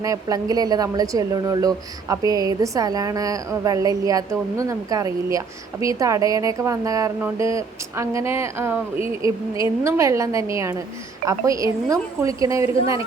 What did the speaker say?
എപ്പോഴെങ്കിലല്ലേ നമ്മൾ ചെല്ലണുള്ളൂ. അപ്പോൾ ഏത് സ്ഥലമാണ് വെള്ളമില്ലാത്ത ഒന്നും നമുക്കറിയില്ല. അപ്പോൾ ഈ തടയണയൊക്കെ വന്ന കാരണം കൊണ്ട് അങ്ങനെ എന്നും വെള്ളം തന്നെയാണ്. അപ്പോൾ എന്നും കുളിക്കണവർക്ക്.